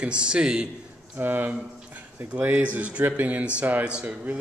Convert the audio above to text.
Can see the glaze is dripping inside, so it really